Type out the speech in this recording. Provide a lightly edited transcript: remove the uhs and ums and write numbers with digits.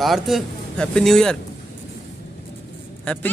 Arth, happy new year, happy.